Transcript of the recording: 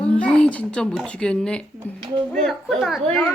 원숭이 진짜 못 주겠네. 몰라, 코다.